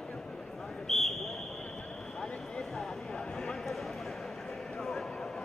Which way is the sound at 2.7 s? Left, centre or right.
Centre.